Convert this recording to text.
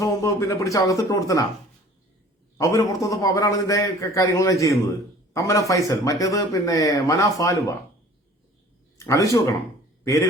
മുമ്പ് പിന്നെ പിടിച്ച് അകത്തിട്ട് കൊടുത്തനാ. അവര് പുറത്തു വന്നപ്പോൾ അവരാണ് ഇതിന്റെ കാര്യങ്ങളെല്ലാം ചെയ്യുന്നത്. തമ്മനം ഫൈസൽ, മറ്റേത് പിന്നെ മനാഫ് ആലുവ. ആലോചിച്ച് നോക്കണം. പേര്.